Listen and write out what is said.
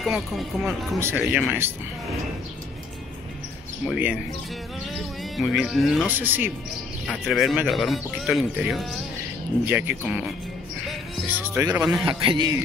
¿Cómo se le llama esto? Muy bien. Muy bien. No sé si atreverme a grabar un poquito el interior, ya que como pues estoy grabando en la calle.